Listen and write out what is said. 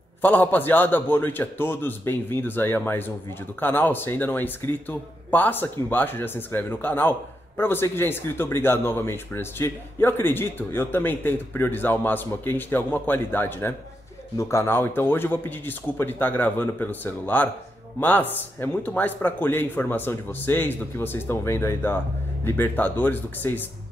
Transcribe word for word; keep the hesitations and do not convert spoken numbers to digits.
Fala, rapaziada, boa noite a todos, bem-vindos aí a mais um vídeo do canal. Se ainda não é inscrito, passa aqui embaixo, já se inscreve no canal. Pra você que já é inscrito, obrigado novamente por assistir. E eu acredito, eu também tento priorizar ao máximo aqui, a gente tem alguma qualidade, né, no canal. Então hoje eu vou pedir desculpa de estar gravando pelo celular, mas é muito mais pra colher a informação de vocês, do que vocês estão vendo aí da Libertadores, do que vocês